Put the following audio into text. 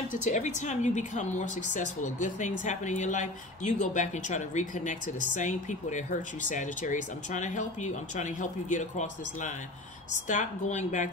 Every time you become more successful or good things happen in your life, you go back and try to reconnect to the same people that hurt you, Sagittarius. I'm trying to help you. I'm trying to help you get across this line. Stop going back.